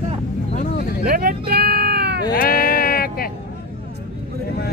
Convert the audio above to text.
ले बेटा।